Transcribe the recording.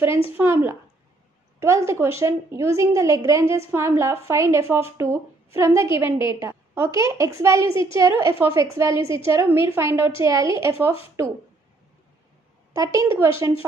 Difference formula. 12th question, using the Lagrange's formula find f of 2 from the given data. Okay, x values ఇచ్చారు, F of X values ఇచ్చారు, మీరు find out చేయాలి f of 2. 13th question,